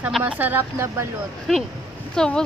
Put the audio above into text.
Sa masarap na balot. Sa.